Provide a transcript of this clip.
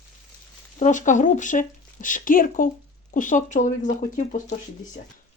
Трошки грубше, шкірку, кусок чоловік захотів по 160.